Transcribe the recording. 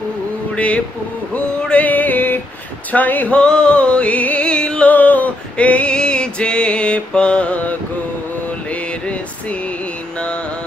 পুড়ে পুড়ে ছাই হইল এই যে পাগলের সিনা।